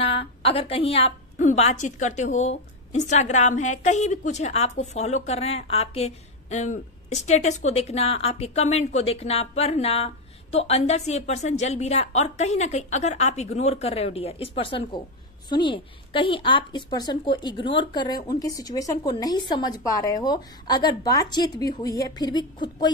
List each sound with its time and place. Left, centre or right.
0.0 s a woman's voice: left